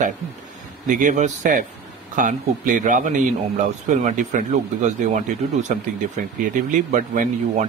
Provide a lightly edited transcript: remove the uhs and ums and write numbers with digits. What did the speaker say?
Excitement. They gave her Saif Khan, who played Ravana in Om Raut's film, a different look because they wanted to do something different creatively. But when you want